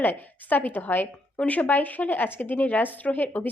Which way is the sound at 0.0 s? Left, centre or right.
Left.